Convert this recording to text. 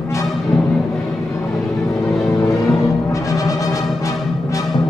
(no speech)